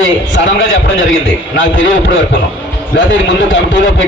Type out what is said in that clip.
Sudden గా చెప్పడం జరిగింది, నాకు తెలియదు ఇప్పటి వరకు. లేకపోతే ఇది ముందు కమిటీలో.